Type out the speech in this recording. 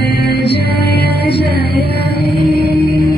जय जय।